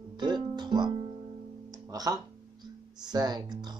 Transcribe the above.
2 3. واخا 5.